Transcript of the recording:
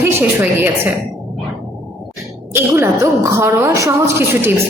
শেষ হয়ে গিয়েছে। এগুলা তো ঘরোয়া সহজ কিছু টিপস।